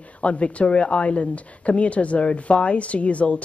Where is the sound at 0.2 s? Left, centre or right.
Left.